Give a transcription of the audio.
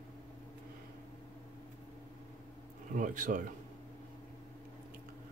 Like so.